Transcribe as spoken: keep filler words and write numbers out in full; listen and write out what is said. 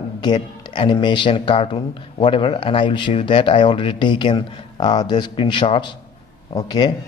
Get animation cartoon, whatever, and I will show you that. I already taken uh, the screenshots. Okay.